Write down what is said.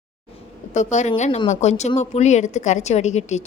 இப்போ பாருங்கள், நம்ம கொஞ்சமாக புளி எடுத்து கரைச்சி வடிகட்டி.